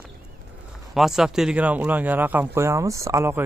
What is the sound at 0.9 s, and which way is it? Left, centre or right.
Speech, centre.